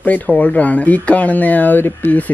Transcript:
Plate holder ആണ് ഈ കാണുന്ന ആ ഒരു പീസ്.